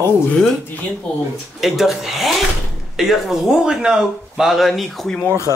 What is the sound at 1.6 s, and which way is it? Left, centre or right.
Speech, centre.